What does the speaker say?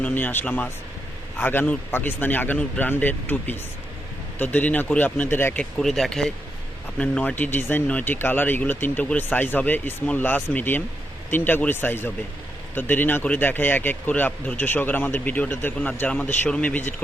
নিয়ে আসলাম আজ আগানুর পাকিস্তানি আগানুর ব্র্যান্ডের টু পিস। তো দেরি না করে আপনাদের এক এক করে দেখাই। আপনার 9টি ডিজাইন, 9টি কালার, এইগুলো তিনটা করে সাইজ হবে, small, large, medium, তিনটা করে সাইজ হবে। তো দেরি না করে দেখাই এক এক করে। ধৈর্য সহকারে আমাদের ভিডিওটা দেখুন। আর যারা আমাদের শোরুমে ভিজিট